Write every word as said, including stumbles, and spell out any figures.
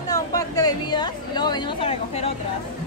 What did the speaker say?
Un pack de bebidas y luego venimos a recoger otras.